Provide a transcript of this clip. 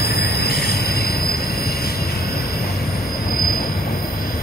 (no speech)